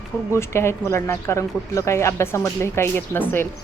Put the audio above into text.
खूप गोष्टी आहेत मुलांना, कारण कुठलं काही अभ्यासामधलंही काही येत नसेल.